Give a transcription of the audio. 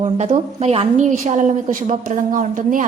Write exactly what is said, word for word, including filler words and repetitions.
ఉండదు. మరి అన్ని విషయాలలో మీకు శుభప్రదంగా ఉంటుంది.